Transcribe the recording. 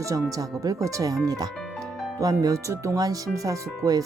수정 작업을 거쳐야 합니다. 또한 몇 주 동안 심사숙고해서.